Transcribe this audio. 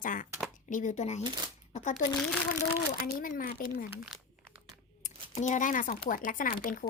จะรีวิวตัวไหน แล้วก็ตัวนี้ทุกคนดู อันนี้มันมาเป็นเหมือน อันนี้เราได้มา2ขวด ลักษณะมันเป็นขวด